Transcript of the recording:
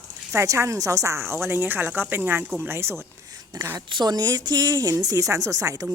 แฟชั่นสาวๆอะไรเงี้ยค่ะ แล้วก็เป็นงานกลุ่มไลฟ์สดนะคะโซนนี้ที่เห็นสีสันสดใสตรง